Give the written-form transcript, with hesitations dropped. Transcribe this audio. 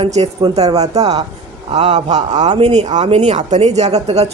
చేసుకున్న తర్వాత ఆమెని అతనే జాగ్రత్తగా.